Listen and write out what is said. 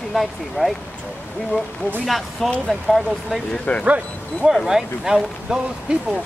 19, right? Were we not sold and cargo slave ships? Yes, sir. Right. We were, right? Now, those people